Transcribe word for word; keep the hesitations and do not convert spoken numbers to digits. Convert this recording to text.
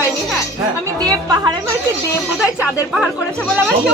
হয়নি। হ্যাঁ, আমি দেব পাহাড়ে বলছি, দেব বোধহয় চাঁদের পাহাড় করেছে বলে আবার কেউ।